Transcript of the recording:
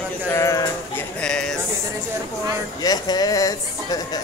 Thank you, sir. Yes. Sa airport. Yes.